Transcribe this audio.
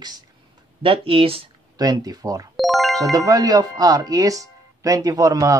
That is 24. So the value of R is 24 mga